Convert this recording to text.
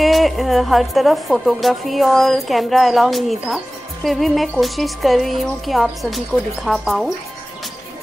हर तरफ फोटोग्राफी और camera allow नहीं था, फिर भी मैं कोशिश कर रही हूँ कि आप सभी को दिखा पाऊँ।